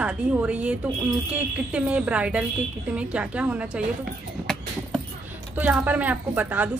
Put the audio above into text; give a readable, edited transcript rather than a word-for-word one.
शादी हो रही है तो उनके किट में, ब्राइडल के किट में क्या क्या होना चाहिए। तो यहाँ पर मैं आपको बता दूँ।